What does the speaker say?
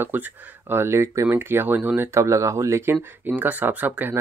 कुछ late payment किया हो इन्होंने तब लगा हो, लेकिन इनका साफ साफ कहना।